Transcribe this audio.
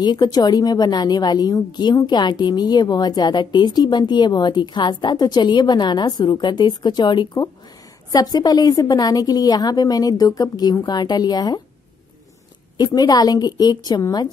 ये कचौड़ी मैं बनाने वाली हूँ गेहूं के आटे में। ये बहुत ज्यादा टेस्टी बनती है, बहुत ही खास था। तो चलिए बनाना शुरू करते हैं इस कचौड़ी को। सबसे पहले इसे बनाने के लिए यहाँ पे मैंने 2 कप गेहूं का आटा लिया है। इसमें डालेंगे 1 चम्मच।